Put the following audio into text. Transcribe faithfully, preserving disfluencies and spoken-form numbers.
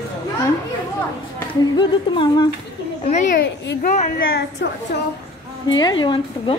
Huh? Go do to mama. Amelia, you go on the top top. Here, you want to go?